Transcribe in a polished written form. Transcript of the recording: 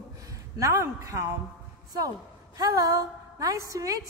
Now I'm calm. So, hello, nice to meet.